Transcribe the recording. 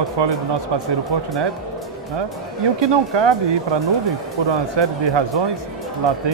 Portfólio do nosso parceiro Fortinet, né? E o que não cabe ir para a nuvem, por uma série de razões,